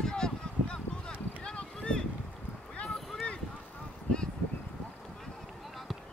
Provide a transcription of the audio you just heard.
Бояна, отвори! Бояна, отвори!